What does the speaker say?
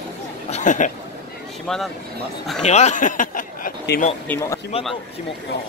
暇なんだ、暇。暇。ひも、ひも。暇と紐。